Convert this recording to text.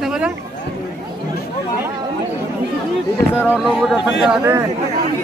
ठीक है सर, और लोगों को दर्शन करा दें।